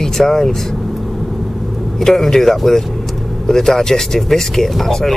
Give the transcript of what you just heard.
Times. You don't even do that with a digestive biscuit. That's only.